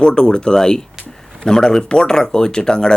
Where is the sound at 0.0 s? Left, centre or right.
Centre.